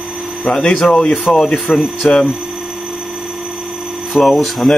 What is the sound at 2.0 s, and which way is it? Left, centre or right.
Speech, left.